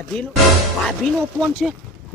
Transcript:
ભાભીનો phone છે.